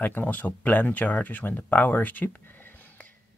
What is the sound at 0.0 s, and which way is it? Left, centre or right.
Speech, left.